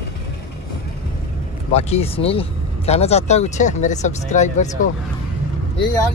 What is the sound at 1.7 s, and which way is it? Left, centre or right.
Speech, left.